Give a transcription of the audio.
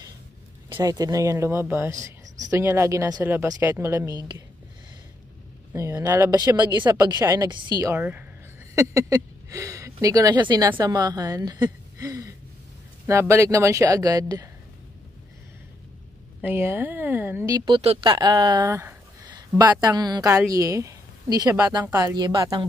Excited na yan lumabas. Gusto niya lagi nasa labas kahit malamig. Ayun, nalabas siya mag-isa pag siya ay nag-CR. Hindi ko na siya sinasamahan. Nabalik naman siya agad. Ayan. Hindi po to batang kalye. Hindi siya batang kalye, batang